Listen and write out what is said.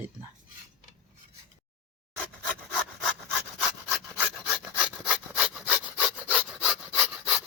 રીતના.